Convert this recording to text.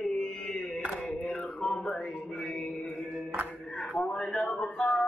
الخميني ونبقى.